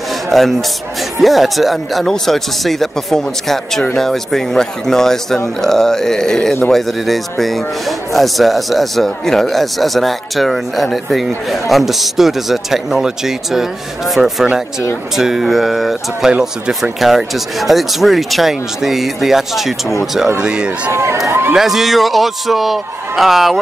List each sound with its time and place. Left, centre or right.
0.3 s speech: centre
16.3 s speech: centre
17.0 s speech: centre
20.3 s speech: centre
20.9 s speech: right
21.3 s a sound: right
21.5 s speech: centre